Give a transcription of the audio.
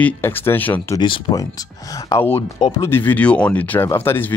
Extension to this point. I would upload the video on the drive after this video.